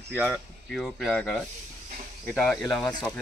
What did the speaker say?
প্রিয় পেয়ারা গাছ, এটা এলাহাবাদ।